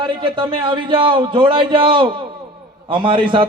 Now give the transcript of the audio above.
કે તમે આવી જાઓ, જોડાઈ જાઓ અમારી સાથે.